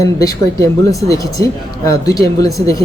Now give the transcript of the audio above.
বেশ কয়েকটি অ্যাম্বুলেন্সে দেখেছি, দুইটি অ্যাম্বুলেন্সে দেখেছি।